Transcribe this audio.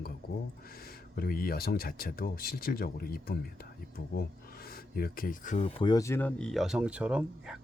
거고, 그리고 이 여성 자체도 실질적으로 이쁩니다. 이쁘고 이렇게 그 보여지는 이 여성처럼.